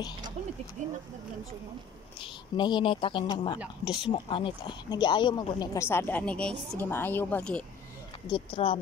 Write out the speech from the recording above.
Ako متأكدين نقدر نمشوا هون. Nahinay takin nang ma. Diyos mo anit. Nagiayo maguni karsada ani, guys. Sige maayo ba gi gitra.